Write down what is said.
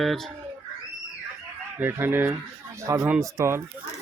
এখানে সাধন স্থল।